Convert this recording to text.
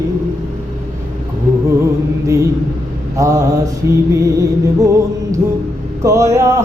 কোন দিন আসিবেন বন্ধু কয়া।